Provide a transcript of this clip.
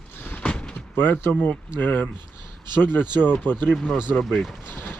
Поэтому що для цього потрібно зробити?